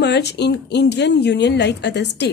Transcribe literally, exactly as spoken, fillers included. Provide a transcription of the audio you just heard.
Merge in Indian Union like other state.